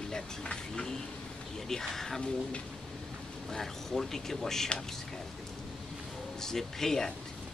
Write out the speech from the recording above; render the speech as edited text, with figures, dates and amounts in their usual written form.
لطیفی یعنی همون برخوردی که با شمس کرده. ز پیت.